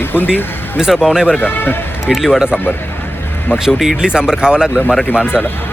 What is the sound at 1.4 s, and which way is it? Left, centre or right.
Speech, left.